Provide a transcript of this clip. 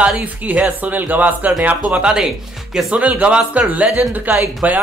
तारीफ की है सुनील गावस्कर ने। आपको बता दें कि सुनील गावस्कर लेजेंड का एक बयान।